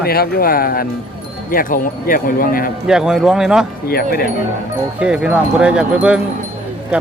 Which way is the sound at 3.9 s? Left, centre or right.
Left.